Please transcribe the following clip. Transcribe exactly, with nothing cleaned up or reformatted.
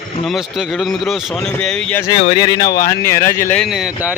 નમસ્તે ખેડૂત મિત્રો, સોનીભાઈ આવી ગયા છે વરિયાળીના વાહનની હરાજી લઈને. તારીખ.